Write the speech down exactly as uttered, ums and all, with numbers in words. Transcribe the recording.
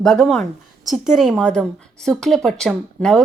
பகவான் சித்திரை மாதம் சுக்லபட்சம் நவ.